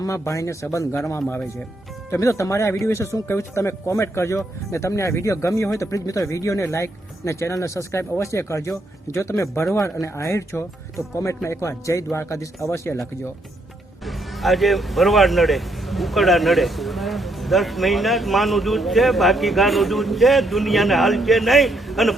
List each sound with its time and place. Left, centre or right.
0.0 s speech: left
2.1 s speech: left
14.0 s speech: centre